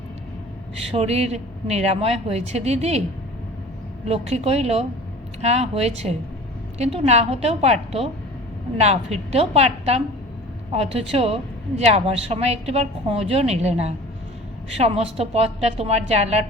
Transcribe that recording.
শরীর নিরাময় হয়েছে দিদি? লক্ষ্মী কহিল, হ্যাঁ হয়েছে, কিন্তু না হতেও পারত, না ফিরতেও পারতাম। অথচ যাবার সময় একটিবার খোঁজও নিলে না। সমস্ত পথটা তোমার জানলার।